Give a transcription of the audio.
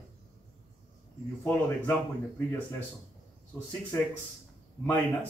If you follow the example in the previous lesson. So 6x minus.